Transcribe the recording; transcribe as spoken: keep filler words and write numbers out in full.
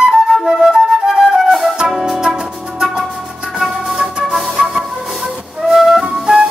(no speech)